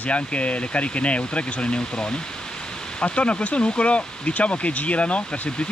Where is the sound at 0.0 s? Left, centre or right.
Left.